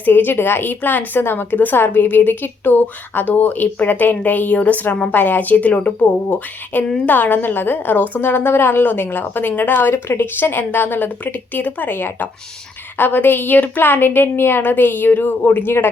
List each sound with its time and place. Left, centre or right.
0.0 s a woman's voice: left
1.2 s a woman's voice: left
5.1 s a woman's voice: left
8.2 s a woman's voice: left